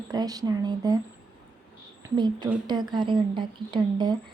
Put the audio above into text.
പ്രിപ്പറേഷനാണിത്. Beetroot കറി ഉണ്ടാക്കിയിട്ടുണ്ട്.